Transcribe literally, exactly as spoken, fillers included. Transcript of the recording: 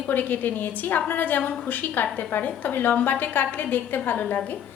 করে কেটে নিয়েছি। আপনারা যেমন খুশি কাটতে পারেন, তবে লম্বাটে কাটলে দেখতে ভালো লাগে।